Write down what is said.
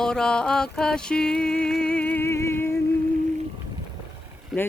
허락하신 내.